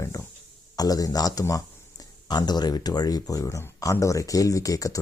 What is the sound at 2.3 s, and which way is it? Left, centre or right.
Speech, left.